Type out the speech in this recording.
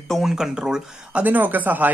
Tone control, അതിനൊക്കെ.